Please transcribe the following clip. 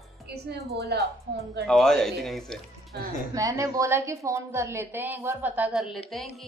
किसने बोला फोन करने? आवाज आई थी कहीं से। हाँ, मैंने बोला कि फोन कर लेते हैं, एक बार पता कर लेते हैं कि।